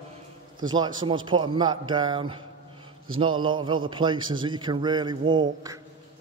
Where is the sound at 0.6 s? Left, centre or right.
Centre.